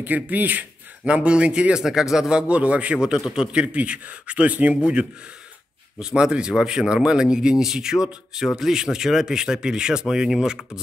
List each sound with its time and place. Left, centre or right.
0.0 s speech: right
1.0 s a man's voice: right
5.9 s speech: centre